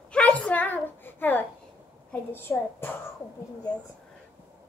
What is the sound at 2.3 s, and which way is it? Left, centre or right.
Speech, left.